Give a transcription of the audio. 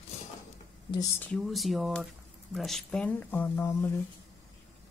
Just use your brush pen or normal.